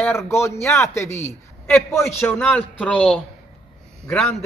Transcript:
Vergognatevi! E poi c'è un altro grande